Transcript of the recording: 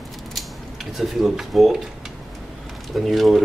It's a Phillips bolt. Then you